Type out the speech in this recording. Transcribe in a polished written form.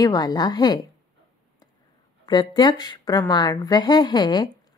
वाला है। प्रत्यक्ष प्रमाण वह है।